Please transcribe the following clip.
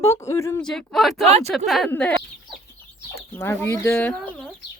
Bak örümcek var tam tepende. Bunlar büyüdü.